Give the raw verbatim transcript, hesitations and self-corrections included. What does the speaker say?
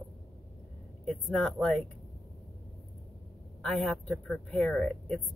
It's not like I have to prepare it. It's